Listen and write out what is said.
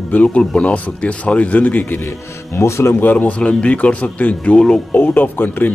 बिल्कुल बना सकते हैं सारी ज़िंदगी के लिए। मुस्लिम गैर मुस्लिम भी कर सकते हैं। जो लोग out of country.